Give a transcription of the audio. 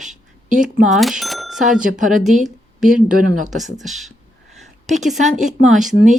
İlk maaş sadece para değil, bir dönüm noktasıdır. Peki sen ilk maaşını ne